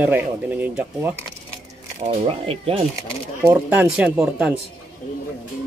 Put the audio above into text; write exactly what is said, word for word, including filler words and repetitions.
O, tinan nyo yung jack ko ah. Alright, yan. four tons yan, four tons.